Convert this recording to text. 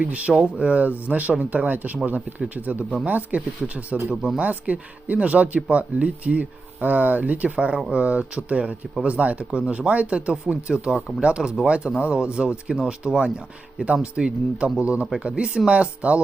Підійшов, знайшов в інтернеті, що можна підключитися до BMS, підключився до BMS і нажав, типа, LiFePO 4. Типа, ви знаєте, коли нажимаєте ту функцію, то акумулятор збивається на заводські налаштування. І там стоїть, там було, наприклад, 8S, стало.